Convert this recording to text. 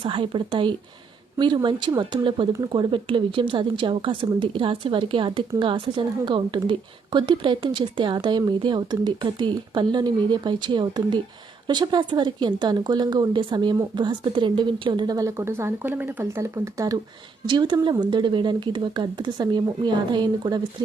సహాయపడతాయి. మీరు మంచి మొత్తంలో పొదుపును కూడబెట్టలో విజయం సాధించే అవకాశం ఉంది. రాశి వారికి ఆర్థికంగా ఆశాజనకంగా ఉంటుంది. కొద్ది ప్రయత్నం చేస్తే ఆదాయం మీదే అవుతుంది. ప్రతి పనిలోని మీదే పైచేయి అవుతుంది. వృషభ రాశి వారికి ఎంతో అనుకూలంగా ఉండే సమయము. బృహస్పతి రెండు ఇంట్లో ఉండడం వల్ల కూడా సానుకూలమైన ఫలితాలు పొందుతారు. జీవితంలో ముందడు వేయడానికి ఇది ఒక అద్భుత సమయము. మీ ఆదాయాన్ని కూడా.